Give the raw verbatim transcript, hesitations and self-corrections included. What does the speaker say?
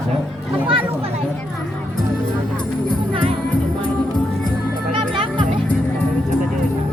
มันวาดรูปอะไรกัน กลับแล้วกลับแล้ว